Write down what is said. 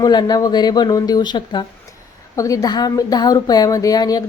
मुलांना वगैरे बनवून देऊ शकता. अगदी 10 रुपयामध्ये आणि.